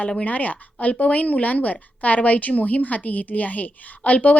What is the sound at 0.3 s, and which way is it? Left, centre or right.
A woman's voice, left.